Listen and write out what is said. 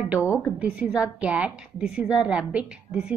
Dog, this is a cat, this is a rabbit, this